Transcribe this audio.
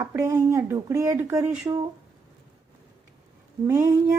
આપણે અહીંયા ઢોકળી એડ કરીશું. મેં અહીંયા